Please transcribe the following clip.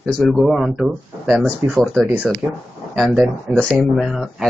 This will go on to the MSP430 circuit, and then in the same manner